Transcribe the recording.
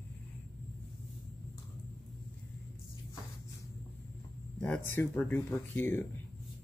That's super duper cute.